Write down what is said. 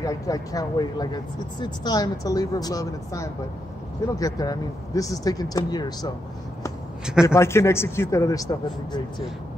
I can't wait. Like it's time. It's a labor of love and it's time, but it'll get there. I mean, this has taken 10 years, so if I can execute that other stuff, that'd be great too.